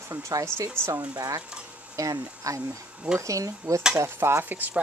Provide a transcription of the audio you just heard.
From Tri-State Sewing Back, and I'm working with the Pfaff Express.